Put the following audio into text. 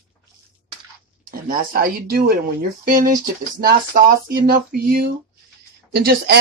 And that's how you do it. And when you're finished, if it's not saucy enough for you, then just add.